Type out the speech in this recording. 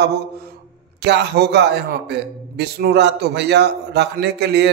अब क्या होगा यहाँ पे। विष्णु राज तो भैया रखने के लिए।